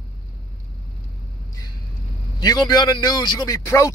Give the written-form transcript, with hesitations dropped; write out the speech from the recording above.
You're going to be on the news. You're going to be protesting.